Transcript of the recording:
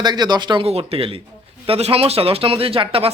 দেখ যে 10টা অঙ্ক করতে গেলি তাতে সমস্যা, 10টার মধ্যে যদি 4টা 5।